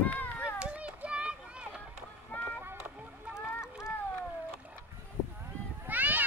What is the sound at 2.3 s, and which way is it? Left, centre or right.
Music, left.